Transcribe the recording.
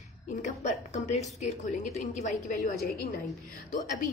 इनका complete square खोलेंगे तो इनकी y की वैल्यू आ जाएगी 9। तो अभी।